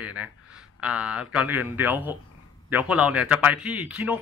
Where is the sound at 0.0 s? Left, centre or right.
Centre.